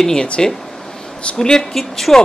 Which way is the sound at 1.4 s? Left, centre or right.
Centre.